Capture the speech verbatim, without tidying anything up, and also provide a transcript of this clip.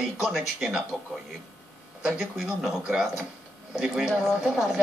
Konečně na pokoji. Tak děkuji vám mnohokrát. Děkuji. Dovolte, pardon.